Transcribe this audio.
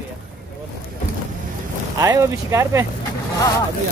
आए हो अभी शिकार पे?